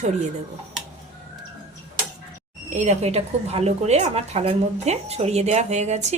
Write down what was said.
ছড়িয়ে দেব। এই দেখো, এটা খুব ভালো করে আমার থালার মধ্যে ছড়িয়ে দেওয়া হয়ে গেছে।